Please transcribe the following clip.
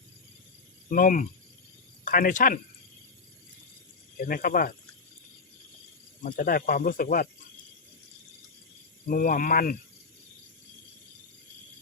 นม คาร์เนชั่น เห็นไหมครับว่า มันจะได้ความรู้สึกว่า นัวมัน